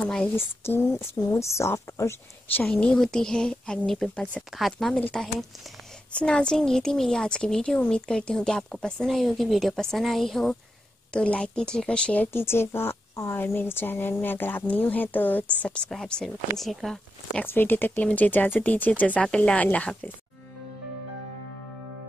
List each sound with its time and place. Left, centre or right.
0.6 s speech: left
1.4 s a woman's voice: left
2.6 s a woman's voice: centre
4.1 s speech: centre
4.4 s a woman's voice: centre
11.1 s a woman's voice: centre
12.3 s a woman's voice: left
13.4 s speech: left
15.6 s a woman's voice: centre
17.5 s speech: left